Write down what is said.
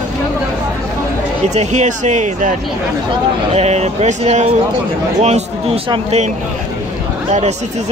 It's a hearsay that the president wants to do something that the citizens.